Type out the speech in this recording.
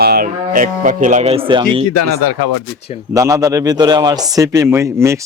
আর এক পাখি লাগাইছে আমি। কি কি দানাদার খাবার দিচ্ছেন? দানাদারের ভিতরে আমার সিপি মিক্স।